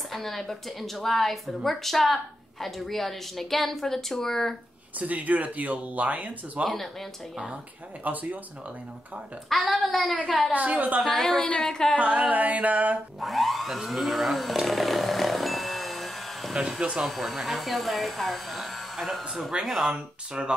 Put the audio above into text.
And then I booked it in July for the workshop. Had to re-audition again for the tour. So did you do it at the Alliance as well? In Atlanta, yeah. Okay. Oh, so you also know Elena Ricardo. I love Elena Ricardo. She was Hi, Elena Ricardo. Hi, Elena. Then just move it around. Don't you feel so important right now? I feel very powerful. I know. So Bring It On started off.